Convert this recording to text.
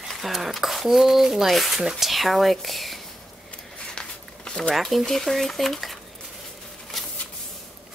Cool, like metallic wrapping paper, I think.